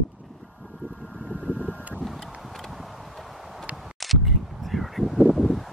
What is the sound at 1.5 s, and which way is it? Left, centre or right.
Vehicle, left.